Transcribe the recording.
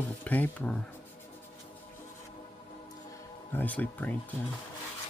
Paper. Nicely printed.